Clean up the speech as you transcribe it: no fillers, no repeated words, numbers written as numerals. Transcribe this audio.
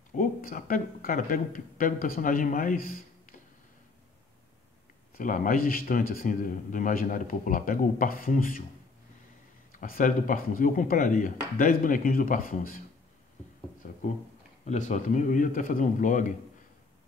Ou, pega, cara, pega o personagem mais, sei lá, mais distante assim do imaginário popular. Pega o Pafúncio. A série do Pafúncio. Eu compraria 10 bonequinhos do Pafúncio. Sacou? Olha só, também eu ia até fazer um vlog.